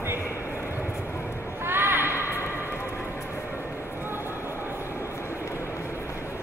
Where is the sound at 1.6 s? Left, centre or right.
Right.